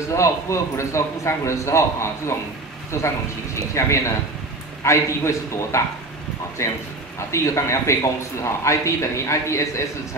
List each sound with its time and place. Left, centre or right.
0.1 s a man's voice: left